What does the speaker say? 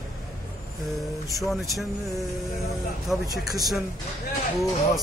Şu an için tabii ki kışın bu.